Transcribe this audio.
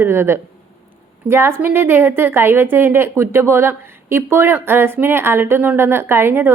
ജാസ്മിന്റെ ദേഹത്ത് കൈവച്ചതിന്റെ കുറ്റബോധം ഇപ്പോഴും റസ്മിനെ അലട്ടുന്നുണ്ടെന്ന് കഴിഞ്ഞ.